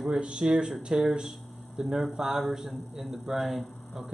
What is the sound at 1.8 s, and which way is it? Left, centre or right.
A man's voice, centre.